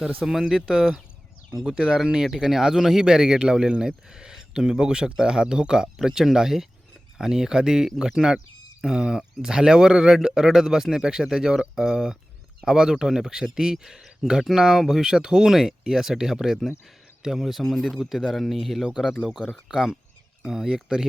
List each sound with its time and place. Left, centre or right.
0.2 s speech: centre